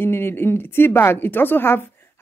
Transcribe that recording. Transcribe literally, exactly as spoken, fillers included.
In, in, in tea bag, it also have.